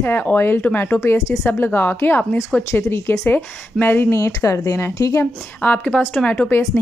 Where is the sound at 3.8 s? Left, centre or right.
Left.